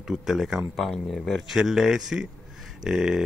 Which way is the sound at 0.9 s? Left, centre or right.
Centre.